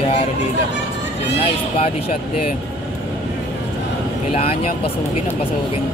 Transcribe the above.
Dito. So, nice body shot there. Kailangan niya pasukin ang pasukin.